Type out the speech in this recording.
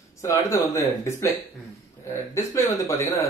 So அடுத்து வந்து display. Display வந்து பாத்தீங்கன்னா